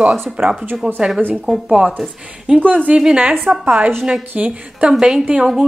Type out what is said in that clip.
Negócio próprio de conservas em compotas. Inclusive, nessa página aqui também tem alguns